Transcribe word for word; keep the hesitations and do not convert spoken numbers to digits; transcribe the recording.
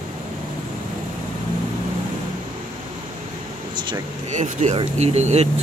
Let's check if they are eating it.